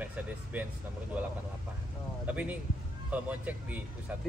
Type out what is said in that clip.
Mercedes-Benz nomor 288. Oh, tapi ini kalau mau cek di pusat.